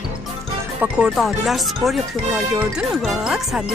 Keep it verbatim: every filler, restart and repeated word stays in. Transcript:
Bak orada abiler spor yapıyorlar, gördün mü bak. Sen de.